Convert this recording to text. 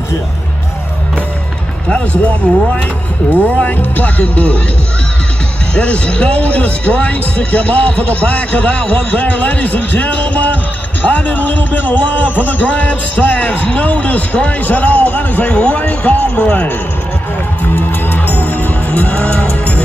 That is one rank, rank bucking bull. It is no disgrace to come off of the back of that one there, ladies and gentlemen. I need a little bit of love for the grandstands. No disgrace at all. That is a rank hombre.